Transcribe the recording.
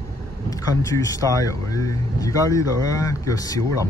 ，Country Style 嗰啲。而家呢度咧叫小林。